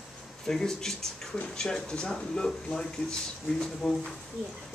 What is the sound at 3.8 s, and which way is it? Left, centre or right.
Speech, centre.